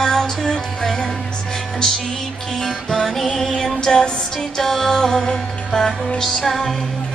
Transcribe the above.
Childhood friends, and she'd keep Bunny and Dusty Dog by her side.